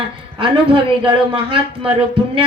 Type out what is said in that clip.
ಅನುಭವಿಗಳು, ಮಹಾತ್ಮರು, ಪುಣ್ಯ.